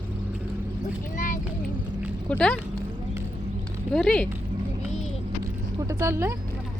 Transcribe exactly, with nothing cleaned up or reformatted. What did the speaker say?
कुठं? घरी. कुठं चाललंय?